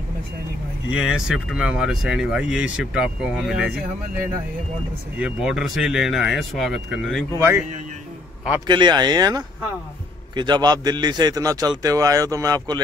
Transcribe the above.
सैनी भाई। ये है शिफ्ट में हमारे सैनी भाई, यही शिफ्ट आपको वहाँ मिलेगी। हमें लेना है ये बॉर्डर से, ये बॉर्डर से ही लेना है, स्वागत करने। रिंकू भाई आपके लिए आए हैं ना? हाँ। कि जब आप दिल्ली से इतना चलते हुए आए हो तो मैं आपको।